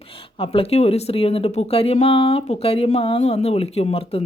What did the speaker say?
അപ്പോഴേക്കും ഒരു സ്ത്രീ വന്നിട്ട് പൂക്കാരിയമ്മാ പൂക്കാരിയമ്മാന്ന് വന്ന് വിളിക്കും ഉമ്മർത്ത്.